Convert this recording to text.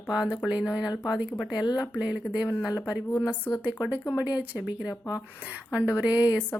அந்த கொள்ளை நோயினால் பாதிக்கப்பட்ட எல்லா பிள்ளைகளுக்கு தேவன் நல்ல பரிபூர்ண சுகத்தை கொடுக்கும்படியாக ஜெபிக்கிறப்பா. ஆண்டவரே.